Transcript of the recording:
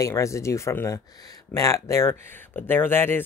Paint residue from the mat there. But there that is.